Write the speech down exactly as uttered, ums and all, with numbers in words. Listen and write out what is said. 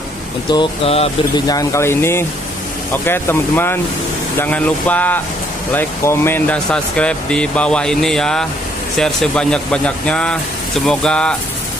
Untuk uh, perbincangan kali ini. Oke teman-teman, jangan lupa like, komen, dan subscribe di bawah ini ya. Share sebanyak-banyaknya. Semoga.